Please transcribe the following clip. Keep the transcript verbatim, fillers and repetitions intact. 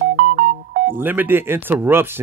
Limited interruption.